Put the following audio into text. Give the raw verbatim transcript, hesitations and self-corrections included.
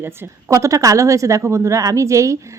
গেছে। কতটা কালো হয়েছে দেখো বন্ধুরা। আমি যেই